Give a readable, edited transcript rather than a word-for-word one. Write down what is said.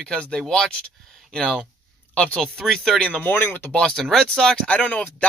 because they watched, up till 3:30 in the morning with the Boston Red Sox. I don't know if